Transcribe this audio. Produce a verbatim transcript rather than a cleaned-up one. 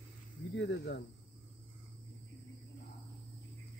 ভিডিওতে যান।